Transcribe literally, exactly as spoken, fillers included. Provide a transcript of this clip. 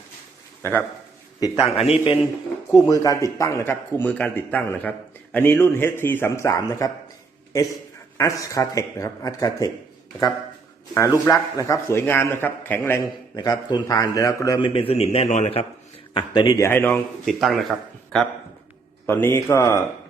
นะครับ ติดตั้งอันนี้เป็นคู่มือการติดตั้งนะครับ คู่มือการติดตั้งนะครับ อันนี้รุ่น เอช ที สามสิบสาม นะครับ S a s c a t e c นะครับ a s c a t e c นะครับอ่ารูปลักษณ์นะครับ สวยงามนะครับ แข็งแรงนะครับ ทนทานแล้วก็ไม่เป็นสนิมแน่นอนนะครับอ่ะตอนนี้เดี๋ยวให้น้องติดตั้งนะครับครับ ตอนนี้ก็